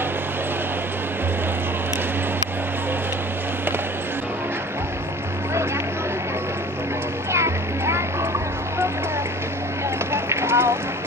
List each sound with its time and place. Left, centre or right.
7.3 s vehicle: right
10.1 s run: right